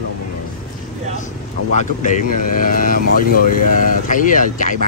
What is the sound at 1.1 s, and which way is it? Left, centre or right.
Speech, left.